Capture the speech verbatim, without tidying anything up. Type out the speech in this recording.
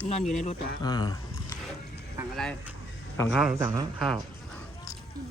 นอนอยู่ในรถเหรอ อ่า สั่งอะไร สั่งข้าวสั่งข้าว